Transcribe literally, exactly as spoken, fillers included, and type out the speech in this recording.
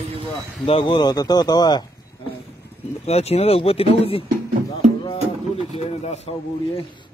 دا ګوره ته ته ته وایه، دا چینه ده، اوبه ترې نه وځي. دا خو ټولې چې دا څاو ګوړي.